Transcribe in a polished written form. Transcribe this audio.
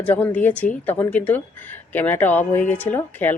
যখন দিয়েছি তখন কিন্তু ক্যামেরাটা অফ হয়ে গেছিলো, খেয়াল।